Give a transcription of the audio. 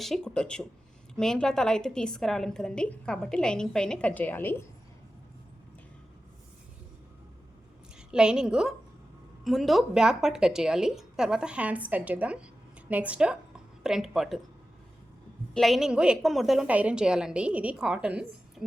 కుట్టొచ్చు. Main cloth అలా అయితే తీసుకురాలేం కదండి, కాబట్టి లైనింగ్ పైనే కట్ చేయాలి. లైనింగ్ ముందు back part cut చేయాలి, తర్వాత హ్యాండ్స్ కట్ చేద్దాం. Next front part. Lining ఎక్కువ ముడతలు ఉంటే ఐరన్ చేయాలండి. ఇది కాటన్.